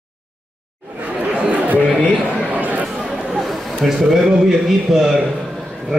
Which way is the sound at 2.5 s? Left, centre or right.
Right.